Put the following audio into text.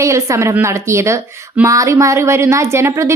സമരം നടത്തിയത്. മാറി മാറി വരുന്ന ജനപ്രതിനിധി.